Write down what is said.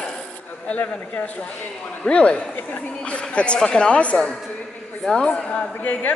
I live in a castle. Really? That's fucking awesome. No? The gay.